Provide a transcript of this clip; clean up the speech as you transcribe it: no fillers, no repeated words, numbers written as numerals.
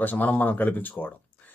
మనం కల్పించుకోవడం.